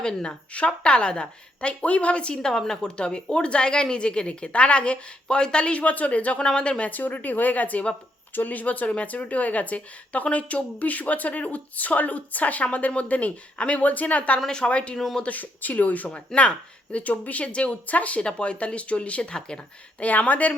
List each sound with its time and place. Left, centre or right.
0.0 s a woman's voice: centre
14.3 s a woman's voice: centre
14.9 s speech: centre
15.2 s a woman's voice: left; by 19.6 s centre
20.0 s speech: left